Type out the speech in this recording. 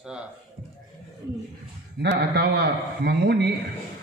Na atawa manguni.